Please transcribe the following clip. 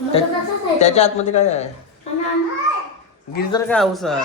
त्याच्या आतमध्ये काय आहे? गिजर काय हौसा?